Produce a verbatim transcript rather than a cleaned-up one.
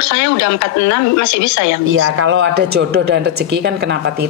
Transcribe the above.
Saya udah empat puluh enam, masih bisa ya, Miss? Iya, kalau ada jodoh dan rezeki kan kenapa tidak?